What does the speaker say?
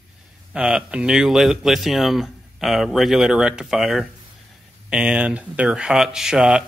A new lithium regulator rectifier, and their hot shot